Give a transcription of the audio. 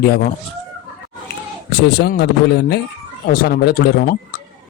ആകണം. ശേഷം അതുപോലെ തന്നെ അവസാനം വരെ തുടരണം.